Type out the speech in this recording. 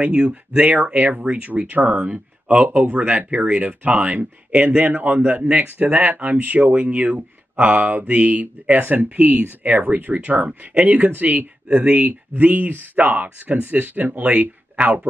You their average return over that period of time. And then on the next to that, I'm showing you the S&P's average return. And you can see these stocks consistently outperform.